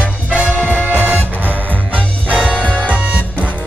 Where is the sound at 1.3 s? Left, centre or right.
Right.